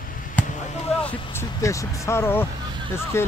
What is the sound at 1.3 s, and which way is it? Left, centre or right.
Speech, centre.